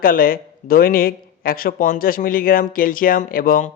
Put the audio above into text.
কালে দৈনিক 150 milligram calcium এবং